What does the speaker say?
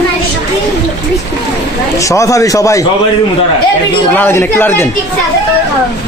সবাই পাবি, সবাই। লাড়ি দেন, একটু লাড়ি দেন।